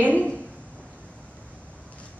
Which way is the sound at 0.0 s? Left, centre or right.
Left.